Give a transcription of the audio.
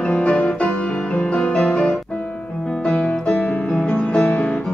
(no speech)